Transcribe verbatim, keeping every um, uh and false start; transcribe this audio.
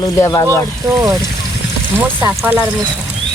আলু দিয়ে ভাজা। তোর মোসা, কলার মোসা।